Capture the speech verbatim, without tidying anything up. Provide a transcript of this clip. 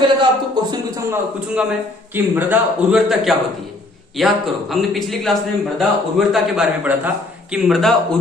पहले तो आपको क्वेश्चन पूछूंगा पूछूंगा मैं कि मृदा उर्वरता क्या होती है। याद करो, हमने पिछली क्लास में मृदा उर्वरता के बारे में पढ़ा था कि मृदा।